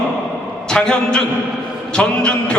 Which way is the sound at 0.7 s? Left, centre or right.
Centre.